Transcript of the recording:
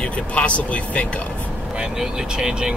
You could possibly think of. Minutely changing.